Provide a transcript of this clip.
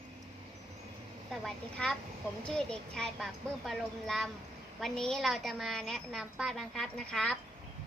สวัสดีครับ ผมชื่อเด็กชายปราบปลื้มประลมลำ วันนี้เราจะมาแนะนำป้ายบังคับนะครับ